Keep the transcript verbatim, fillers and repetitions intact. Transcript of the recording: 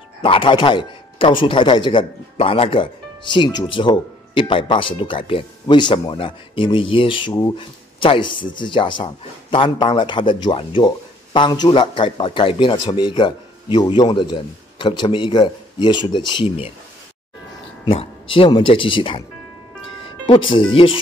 打太太，告诉太太这个打那个，信主之后一百八十度改变，为什么呢？因为耶稣在十字架上担当了他的软弱，帮助了改把改变了，成为一个有用的人，可成为一个耶稣的器皿。那现在我们再继续谈，不止耶稣。